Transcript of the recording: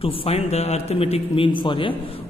To find the arithmetic mean for a